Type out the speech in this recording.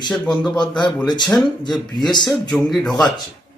অভিষেক বন্দ্যোপাধ্যায় বলেছেন যে বিএসএফ জঙ্গি ঢোকাচ্ছে।